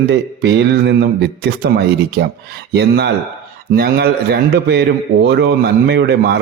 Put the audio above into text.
പേരിൽ നിന്നും വ്യത്യസ്തമായിരിക്കാം. എന്നാൽ ഞങ്ങൾ രണ്ടുപേരും ഓരോ നന്മയുടെ.